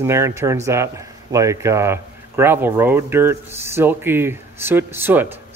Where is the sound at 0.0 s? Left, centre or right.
Centre.